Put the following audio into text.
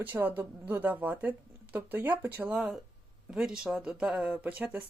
Почала додавати, тобто я вирішила почати.